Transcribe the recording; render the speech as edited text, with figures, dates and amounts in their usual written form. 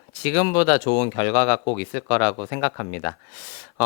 지금보다 좋은 결과가 꼭 있을 거라고 생각합니다.